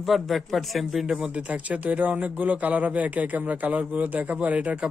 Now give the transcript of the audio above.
Part back part same প্রিন্টের মধ্যে থাকছে। তো এটা অনেকগুলো কালার হবে, একে একে আমরা কালার গুলো দেখাবো। আর এটার